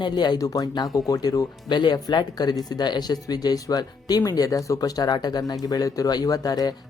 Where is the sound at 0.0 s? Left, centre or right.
Left.